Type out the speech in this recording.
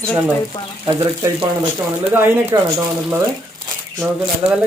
കണ്ടോ, അജ്രക് ടൈപ്പാണ് ഇതൊക്കെ വന്നിട്ടുള്ളത്. ഇത് അയിനൊക്കെയാണ് കേട്ടോ വന്നിട്ടുള്ളത്. നമുക്ക് നല്ല നല്ല.